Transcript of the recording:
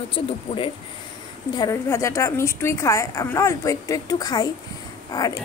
হচ্ছে দুপুরের ঢ্যাঁড়স ভাজাটা মিষ্টুই খায়, আমরা অল্প একটু একটু খাই। আর।